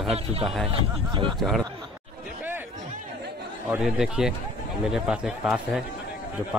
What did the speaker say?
चढ़ चुका है अभी चढ़। और ये देखिए मेरे पास एक पास है जो।